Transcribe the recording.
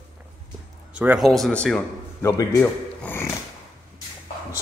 So we got holes in the ceiling. No big deal.